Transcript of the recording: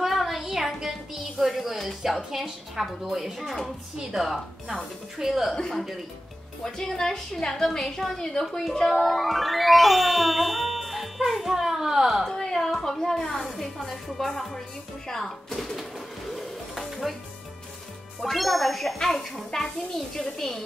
抽到呢，依然跟第一个这个小天使差不多，也是充气的。那我就不吹了，放这里。我这个呢是两个美少女的徽章，哇，太漂亮了！对呀，好漂亮，可以放在书包上或者衣服上。我抽到的是《爱宠大揭秘》这个电影。